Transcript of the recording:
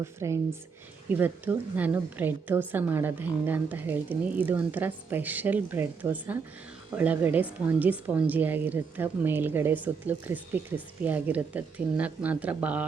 Friends, ಇವತ್ತು ನಾನು bread dosa ಮಾಡೋದು ಹೆಂಗೆ ಅಂತ ಹೇಳ್ತೀನಿ. ಇದು ಒಂಥರ ಸ್ಪೆಷಲ್ ಬ್ರೆಡ್ ದೋಸೆ. ಒಳಗಡೆ ಸ್ಪಾಂಜಿ ಸ್ಪಾಂಜಿ ಆಗಿರುತ್ತೆ, ಮೇಲ್ಗಡೆ ಸುತ್ತಲೂ ಕ್ರಿಸ್ಪಿ ಕ್ರಿಸ್ಪಿ ಆಗಿರುತ್ತೆ. ತಿನ್ನೋಕೆ ಮಾತ್ರ ಭಾಳ.